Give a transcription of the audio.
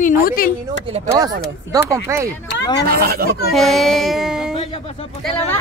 Inútil. Inútil, esperémoslo. Dos con Pey.